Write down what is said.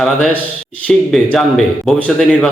সারা দেশ শিখবে, জানবে, ভবিষ্যতে নির্বাচন।